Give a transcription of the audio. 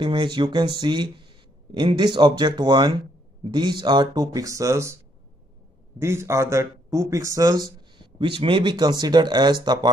Image, you can see in this object 1, these are two pixels. These are the two pixels which may be considered as the part.